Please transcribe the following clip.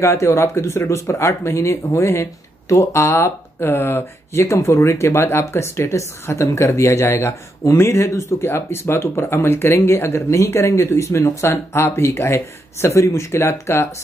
लगाते और आपके दूसरे डोज पर 8 महीने हुए हैं तो आप 1 फरवरी के बाद आपका स्टेटस ख़त्म कर दिया जाएगा। उम्मीद है दोस्तों कि आप इस बातों पर अमल करेंगे। अगर नहीं करेंगे तो इसमें नुकसान आप ही का है। सफरी मुश्किलात का।